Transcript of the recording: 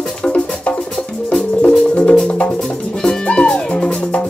(no speech)